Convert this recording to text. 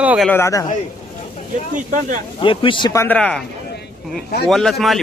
भाव गेलो दादा? 2115. 2115. वल्लाच माल.